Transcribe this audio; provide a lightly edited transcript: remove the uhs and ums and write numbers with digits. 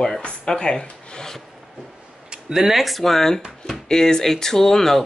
Works. Okay. The next one is a tool notebook.